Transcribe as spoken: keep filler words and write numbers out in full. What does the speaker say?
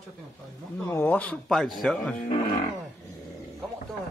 Nossa, pai do céu.